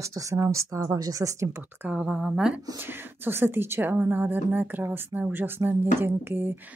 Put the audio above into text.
Často se nám stává, že se s tím potkáváme. Co se týče ale nádherné, krásné, úžasné měděnky,